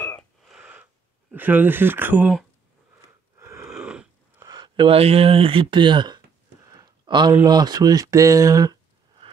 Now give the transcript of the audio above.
So this is cool. And right here you get the on and off switch there.